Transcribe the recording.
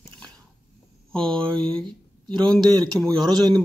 이런데 이렇게 뭐 열어져 있는.